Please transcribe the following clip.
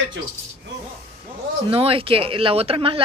No, es que la otra es más larga.